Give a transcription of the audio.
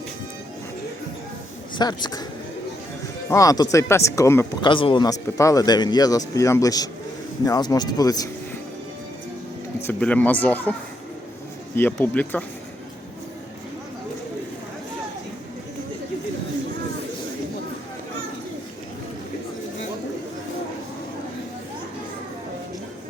Сербська. А, то цей песик, кого ми показували, нас питали, де він є, зараз підійдемо ближче. Нього зможете подивитися. Це біля Мазоху. Є публіка.